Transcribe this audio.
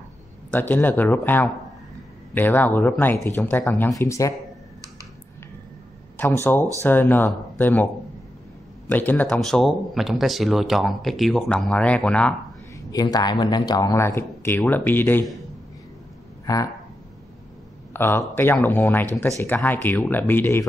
Đó chính là group out. Để vào group này thì chúng ta cần nhấn phím set. Thông số CNT1, đây chính là thông số mà chúng ta sẽ lựa chọn cái kiểu hoạt động ra của nó. Hiện tại mình đang chọn là cái kiểu là PD. Ở cái dòng đồng hồ này chúng ta sẽ có hai kiểu là PD.